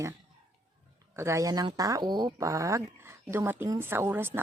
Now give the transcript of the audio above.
Kagaya ng tao, pag dumating sa oras na